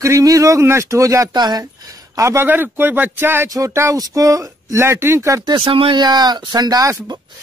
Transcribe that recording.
कृमि रोग नष्ट हो जाता है। अब अगर कोई बच्चा है छोटा, उसको लैट्रिन करते समय या संडास।